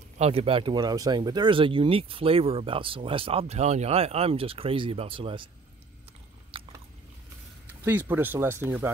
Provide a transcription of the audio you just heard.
I'll get back to what I was saying, but there is a unique flavor about Celeste. I'm telling you, I'm just crazy about Celeste. Please put a Celeste in your backyard.